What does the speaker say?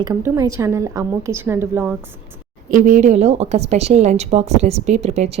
Welcome to my channel Ammu kitchen and vlogs. ఈ వీడియోలో ఒక special lunch box recipe prepare.